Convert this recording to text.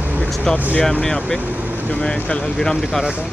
एक स्टॉप लिया हमने यहाँ पे, जो मैं कल हल्दीराम दिखा रहा था।